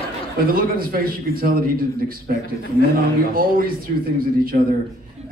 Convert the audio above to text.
By the look on his face, you could tell that he didn't expect it. From then on, we always threw things at each other.